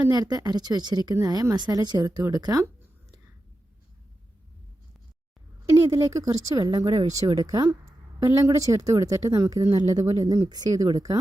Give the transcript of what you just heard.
നേരത്തെ അരച്ചു വെച്ചിരിക്കുന്നതായ മസാല ചേർത്ത് കൊടുക്കാം. ഇനി ഇതിലേക്ക് കുറച്ച് വെള്ളം കൂടെ ഒഴിച്ചു കൊടുക്കാം. വെള്ളം കൂടെ ചേർത്ത് കൊടുത്തിട്ട് നമുക്കിത് നല്ലതുപോലെ ഒന്ന് മിക്സ് ചെയ്ത് കൊടുക്കാം.